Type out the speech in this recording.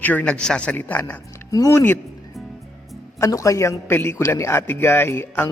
Nagsasalita na. Ngunit, ano kayang pelikula ni Ate Guy ang